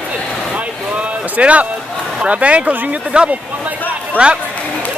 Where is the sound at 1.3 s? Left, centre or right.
Right.